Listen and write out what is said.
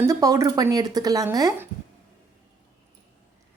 வந்து பவுட்ரு பண்ணி எடுத்துக்கலாங்க.